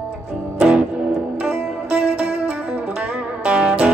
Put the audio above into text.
(no speech)